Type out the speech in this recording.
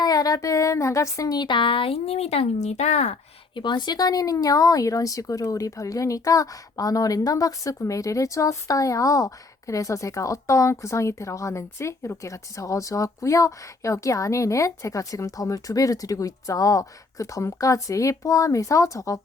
여러분 반갑습니다. 흰님이당입니다. 이번 시간에는요, 이런 식으로 우리 별륜이가 만원 랜덤박스 구매를 해주었어요. 그래서 제가 어떤 구성이 들어가는지 이렇게 같이 적어주었고요. 여기 안에는 제가 지금 덤을 두 배로 드리고 있죠. 그 덤까지 포함해서 적어